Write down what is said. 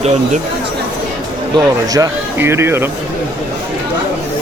Döndüm. Doğruca yürüyorum.